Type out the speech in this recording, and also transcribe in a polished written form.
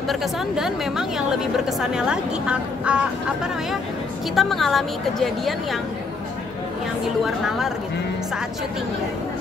Berkesan, dan memang yang lebih berkesannya lagi, apa namanya, kita mengalami kejadian yang di luar nalar gitu saat syuting ya.